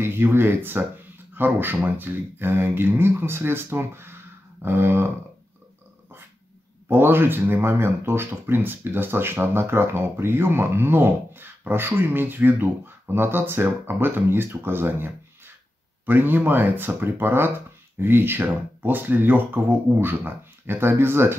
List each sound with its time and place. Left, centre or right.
0.0 s speech: right
6.9 s speech: right